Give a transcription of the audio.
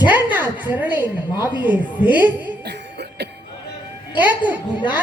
જેના ચરણે નમાવીએ શીશ. એક ગુના.